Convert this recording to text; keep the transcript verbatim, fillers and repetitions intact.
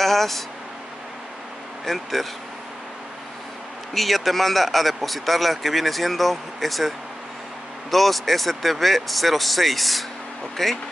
Cajas, enter, y ya te manda a depositar la que viene siendo S dos S T B cero seis, ok.